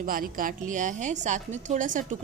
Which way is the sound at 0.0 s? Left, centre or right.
Right.